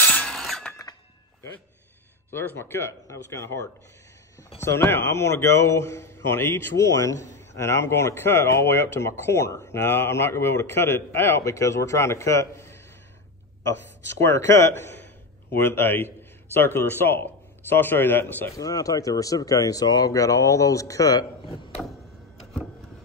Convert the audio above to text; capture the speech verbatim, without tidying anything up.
Okay, so there's my cut. That was kinda hard. So now I'm gonna go on each one and I'm gonna cut all the way up to my corner. Now I'm not gonna be able to cut it out because we're trying to cut a square cut with a circular saw. So I'll show you that in a second. So now I take the reciprocating saw. I've got all those cut.